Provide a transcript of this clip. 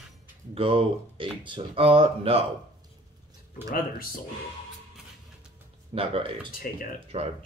Go 8 to... No. Brother Soul. Now go 8. Take it. Drive.